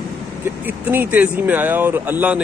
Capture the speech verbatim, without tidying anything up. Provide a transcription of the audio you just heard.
कि इतनी तेज़ी में आया और अल्लाह ने।